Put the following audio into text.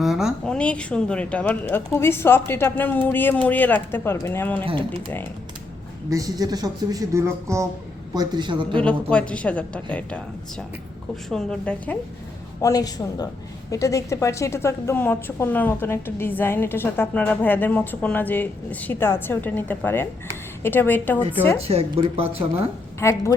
না। অনেক সুন্দর এটা, আবার খুবই সফট। এটা আপনার মুড়িয়ে মুড়িয়ে রাখতে পারবেন এমন একটা ডিজাইন। বেশি যেটা সবচেয়ে বেশি 2,35,000 টাকা। 2,35,000 টাকা এটা। আচ্ছা, খুব সুন্দর দেখেন, অনেক সুন্দর। এটা দেখতে পাচ্ছি, এটা তো একদম মৎস্যকন্যার মতন একটা ডিজাইন। এটার সাথে আপনারা ভাইয়াদের মৎস্যকন্যা যে সীতা আছে ওটা নিতে পারেন। এটা ওয়েটটা হচ্ছে 1 ভরি 5 আনা। 1 ভরি।